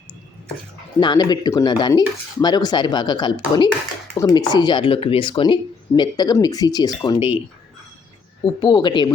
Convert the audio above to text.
నానబెట్టుకున్న దాన్ని మరొకసారి బాగా కలుపుకొని ఒక మిక్సీ జార్లోకి వేసుకొని మెత్తగా మిక్సీ చేసుకోండి. ఉప్పు 1 టేబుల్.